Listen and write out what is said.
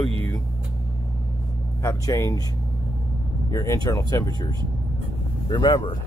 You how to change your internal temperatures. Remember,